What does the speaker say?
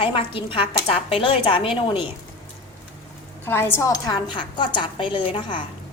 มักกินผักกะจัดไปเลยจ้าเมนูนี่ ใครชอบทานผักก็จัดไปเลยนะคะ